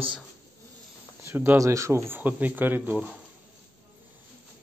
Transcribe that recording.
Сюди зайшов входний коридор.